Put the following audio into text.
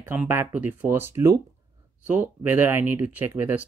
Come back to the first loop. So whether I need to check whether